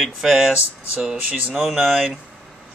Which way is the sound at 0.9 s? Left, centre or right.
Centre.